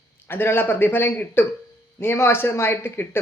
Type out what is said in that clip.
അതിനുള്ള പ്രതിഫലം കിട്ടും, നിയമവശമായിട്ട് കിട്ടും.